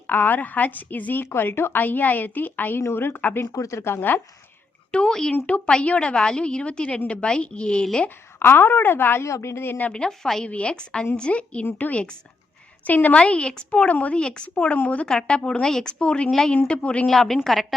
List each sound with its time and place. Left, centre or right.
0.1 s a woman's voice: left
3.4 s speech: left
3.8 s a woman's voice: left
4.9 s a woman's voice: centre
5.5 s a woman's voice: left
8.4 s a woman's voice: left
9.2 s a woman's voice: left
9.9 s a woman's voice: centre
10.4 s a woman's voice: centre
15.0 s a woman's voice: centre
16.3 s a woman's voice: centre
16.6 s speech: left
17.1 s a woman's voice: centre